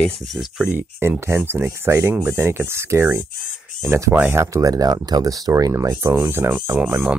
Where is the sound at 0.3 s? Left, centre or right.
Centre.